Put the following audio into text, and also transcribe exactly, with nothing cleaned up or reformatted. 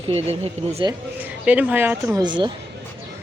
Teşekkür ederim hepinize. Benim hayatım hızlı.